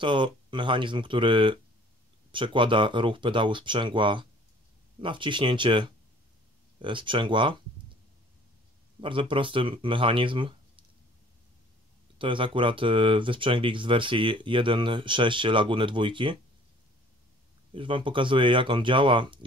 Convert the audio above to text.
To mechanizm, który przekłada ruch pedału sprzęgła na wciśnięcie sprzęgła. Bardzo prosty mechanizm. To jest akurat wysprzęglik z wersji 1.6 Laguny 2. Już Wam pokazuję, jak on działa.